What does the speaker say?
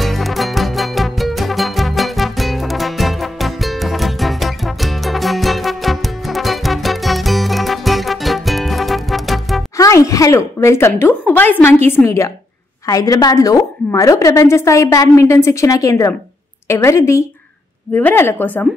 Hi, hello, welcome to Wise Monkeys Media. హైదరాబాద్లో మరో ప్రపంచ స్థాయి బ్యాడ్మింటన్ శిక్షణ కేంద్రం ఎవరిది? వివరాల కోసం.